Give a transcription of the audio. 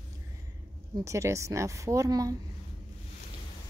Интересная форма.